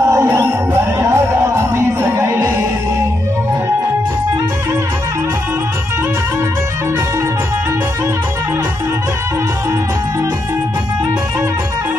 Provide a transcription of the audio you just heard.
बरया गाव में सगाईले।